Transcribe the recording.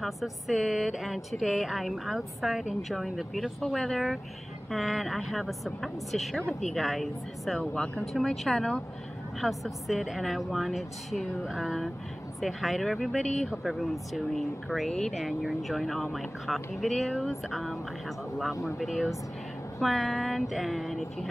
House of Sid, and today I'm outside enjoying the beautiful weather, and I have a surprise to share with you guys. So welcome to my channel, House of Sid, and I wanted to say hi to everybody. Hope everyone's doing great and you're enjoying all my coffee videos. I have a lot more videos planned, and if you